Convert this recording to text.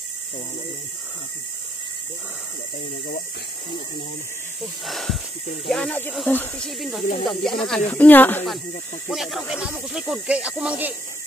Wala tayong magawa. Hindi ito nahuli. Giana gyud ang 27 ba? Tundang gianaan. Unya. Unya karon kay naamo ko sa likod kay ako manggi.